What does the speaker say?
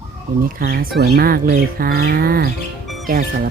เห็นไหมคะสวยมากเลยค่ะ แก้วสาร